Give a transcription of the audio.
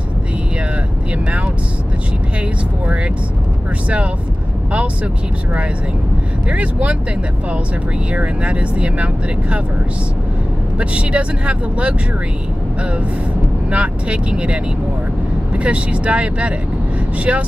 The amount that she pays for it herself also keeps rising. There is one thing that falls every year, and that is the amount that it covers. But she doesn't have the luxury of not taking it anymore because she's diabetic. She also